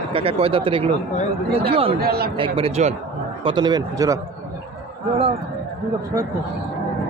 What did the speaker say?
কাকা, কয় দাঁতের এগুলো? জোয়ান। একবারে জোয়ান। কত নেবেন জোড়া? জোড়া 2,70,000।